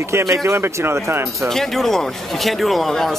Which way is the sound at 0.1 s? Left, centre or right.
Right.